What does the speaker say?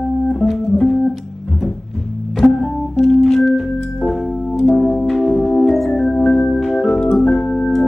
(no speech)